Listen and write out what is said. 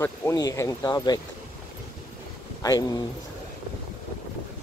Unihändler weg. Einem.